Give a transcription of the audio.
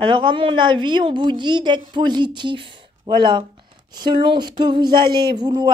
Alors, à mon avis, on vous dit d'être positif. Voilà. Selon ce que vous allez vouloir.